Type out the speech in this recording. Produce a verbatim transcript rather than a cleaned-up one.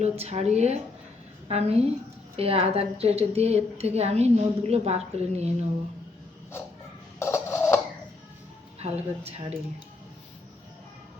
ছাড়িয়ে আমি এই আদা গ্রেটে দিয়ে এর থেকে আমি নোটগুলো বার করে নিয়ে নেব, ভালো করে ছাড়িয়ে।